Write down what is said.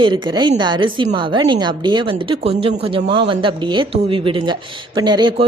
இருக்கிற இந்த அரிசி மாவை நீங்கள் அப்படியே வந்துட்டு கொஞ்சம் கொஞ்சமாக வந்து அப்படியே தூவி விடுங்க. இப்போ நிறைய.